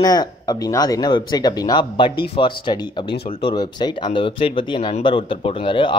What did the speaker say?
என்ன அப்படின்னா, அது என்ன வெப்சைட் அப்படின்னா, பட்டி ஃபார் ஸ்டடி அப்படின்னு சொல்லிட்டு ஒரு வெப்சைட். அந்த வெப்சைட் பற்றி என் நண்பர் ஒருத்தர் போட்டிருந்தாரு.